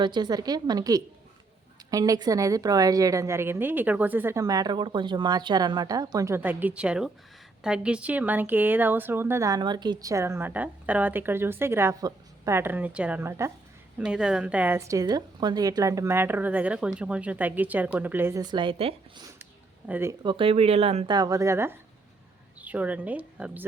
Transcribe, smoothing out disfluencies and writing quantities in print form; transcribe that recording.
వచ్చేసరికి మనకి ఇండెక్స్ అనేది ప్రొవైడ్ చేయడం జరిగింది. ఇక్కడికి వచ్చేసరికి మ్యాటర్ కూడా కొంచెం మార్చారనమాట, కొంచెం తగ్గించారు. తగ్గించి మనకి ఏది అవసరం ఉందో దాని వరకు ఇచ్చారనమాట. తర్వాత ఇక్కడ చూస్తే గ్రాఫ్ ప్యాటర్న్ ఇచ్చారనమాట. మిగతాదంతా యాస్టీజ్. కొంచెం ఇట్లాంటి మ్యాటర్ దగ్గర కొంచెం కొంచెం తగ్గించారు కొన్ని ప్లేసెస్లో అయితే. అది ఒకే వీడియోలో అంతా అవ్వదు కదా, చూడండి అబ్జర్వ్.